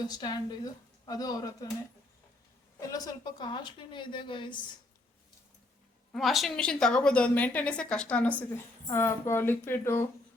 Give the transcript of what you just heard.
Stand ಇದು, ಅದು ಅವ್ರ ಹತ್ರನೇ. ಎಲ್ಲ ಸ್ವಲ್ಪ ಕಾಸ್ಟ್ಲಿನೇ ಇದೆ guys. Washing machine ತಗೋಬೋದು, ಅದು ಮೇಂಟೆನೆನ್ಸೇ ಕಷ್ಟ ಅನ್ನಿಸ್ತಿದೆ. ಲಿಕ್ವಿಡು.